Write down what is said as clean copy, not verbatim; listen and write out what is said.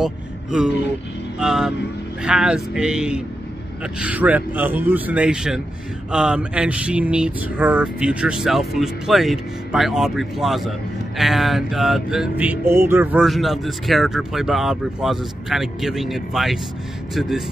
Who has a trip, a hallucination, and she meets her future self, who's played by Aubrey Plaza. And the older version of this character played by Aubrey Plaza is kind of giving advice to this